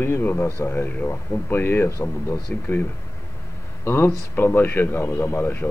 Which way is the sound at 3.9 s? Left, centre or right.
Left.